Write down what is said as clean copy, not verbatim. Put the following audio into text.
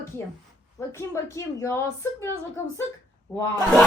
Bakayım. Bakayım bakayım. Ya sık biraz bakalım sık. Wow.